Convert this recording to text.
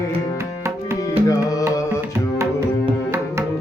বিরাজ।